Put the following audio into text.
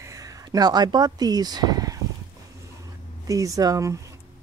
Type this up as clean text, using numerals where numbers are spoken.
Now I bought these.